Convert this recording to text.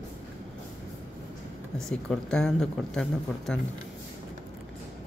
Así cortando, cortando, cortando.